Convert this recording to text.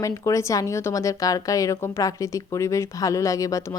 Comment করে জানিও তোমাদের কার কার এরকম প্রাকৃতিক পরিবেশ ভালো লাগে বা তোমার।